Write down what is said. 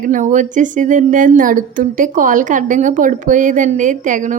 నవ్వు వచ్చేసేదండి. అది నడుస్తుంటే కాలుకి అడ్డంగా పడిపోయేదండి. తెగ.